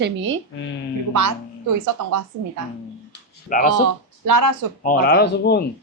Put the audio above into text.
재미 그리고 맛도 있었던 것 같습니다. 라라숲? 라라숲. 맞아요. 라라숲은.